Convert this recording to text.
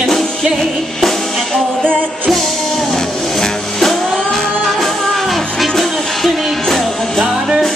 Shake and all that jazz. Oh, she's gonna shimmy till her garter.